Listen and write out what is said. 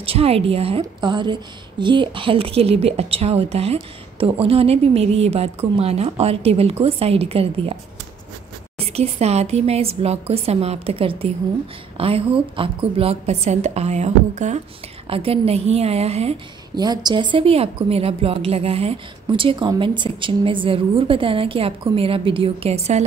अच्छा आइडिया है और ये हेल्थ के लिए भी अच्छा होता है। तो उन्होंने भी मेरी ये बात को माना और टेबल को साइड कर दिया। इसके साथ ही मैं इस ब्लॉग को समाप्त करती हूँ। I hope आपको ब्लॉग पसंद आया होगा। अगर नहीं आया है या जैसे भी आपको मेरा ब्लॉग लगा है, मुझे कमेंट सेक्शन में ज़रूर बताना कि आपको मेरा वीडियो कैसा लगा।